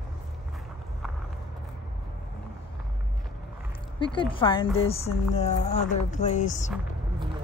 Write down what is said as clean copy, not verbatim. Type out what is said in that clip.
We could find this in the other place.